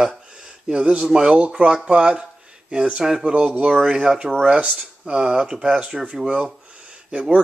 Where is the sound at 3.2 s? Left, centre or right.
Right.